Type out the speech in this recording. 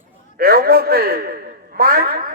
এ মসি মাই।